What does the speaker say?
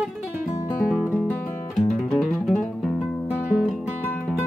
(no speech)